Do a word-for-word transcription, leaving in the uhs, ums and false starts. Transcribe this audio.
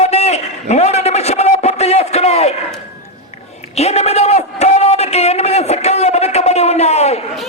మూడు నిమిషముల పూర్తి చేసుకున్నాయి. ఎనిమిదవ స్థానానికి ఎనిమిది సెకండ్లు వెనుకబడి ఉన్నాయి.